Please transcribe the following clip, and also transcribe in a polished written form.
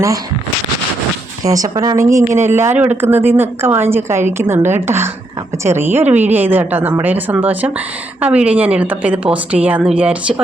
കേശപ്പനാണെങ്കിൽ ഇങ്ങനെ എല്ലാവരും എടുക്കുന്നതിൽ നിന്നൊക്കെ വാങ്ങിച്ച് കഴിക്കുന്നുണ്ട് കേട്ടോ. അപ്പോൾ ചെറിയൊരു വീഡിയോ ഇത് കേട്ടോ, നമ്മുടെ ഒരു സന്തോഷം. ആ വീഡിയോ ഞാൻ എടുത്തപ്പോൾ ഇത് പോസ്റ്റ് ചെയ്യാമെന്ന് വിചാരിച്ചു.